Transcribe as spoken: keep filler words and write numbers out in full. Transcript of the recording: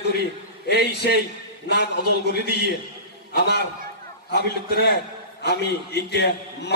করি এই সেই নাক অদল করে দিয়ে আমার হাবিলত্রে আমি ইকে।